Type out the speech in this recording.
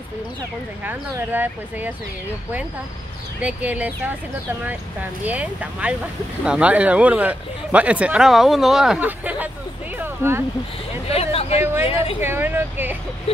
Estuvimos aconsejando, ¿verdad? Pues ella se dio cuenta de que le estaba haciendo también, tamal, va. Tamal, seguro, va, se traba uno, va. A sus hijos, va. Entonces, qué bueno que.